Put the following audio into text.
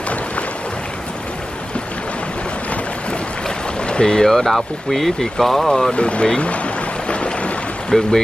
Thì ở đảo Phú Quý thì có đường biển. Đường biển.